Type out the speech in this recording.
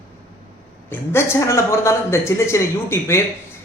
எந்த சேனலில் பிறந்தாலும் இந்த சின்ன சின்ன யூடியூப்பு.